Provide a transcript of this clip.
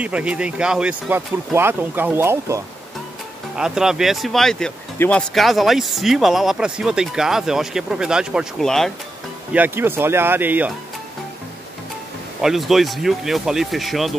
Pra quem tem carro, esse 4x4 é um carro alto, ó. Atravessa e vai. Tem umas casas lá em cima, lá pra cima tem casa, eu acho que é propriedade particular. E aqui, pessoal, olha a área aí, ó. Olha os dois rios, que nem eu falei, fechando.